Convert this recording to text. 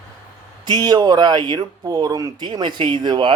தீயோராய் இருப்போரும் தீமை செய்து.